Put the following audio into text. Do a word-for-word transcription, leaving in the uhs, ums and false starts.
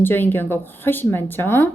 인저인 경우가 훨씬 많죠.